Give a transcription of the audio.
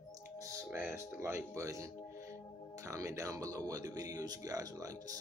Smash the like button. Comment down below what the videos you guys would like to see.